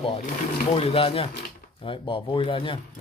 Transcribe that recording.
Bỏ những cái vôi này ra nhá. Đấy, bỏ vôi ra nhá.